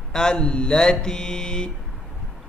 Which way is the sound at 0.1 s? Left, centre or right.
Centre.